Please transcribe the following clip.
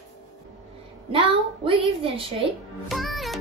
Now we give them shape.